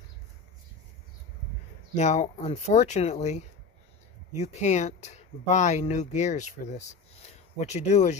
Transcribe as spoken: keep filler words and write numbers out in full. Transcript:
Now, unfortunately, you can't buy new gears for this. What you do is